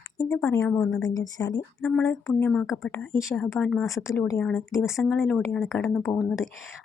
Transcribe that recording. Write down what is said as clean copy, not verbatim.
ഇന്ന് പറയാൻ പോകുന്നതെന്ന് വെച്ചാൽ നമ്മൾ പുണ്യമാക്കപ്പെട്ട ഈ ശഅബാൻ മാസത്തിലൂടെയാണ്, ദിവസങ്ങളിലൂടെയാണ് കടന്നു പോകുന്നത്.